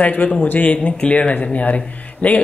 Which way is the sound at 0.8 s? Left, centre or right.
Left.